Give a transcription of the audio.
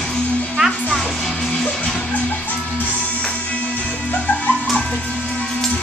Backside.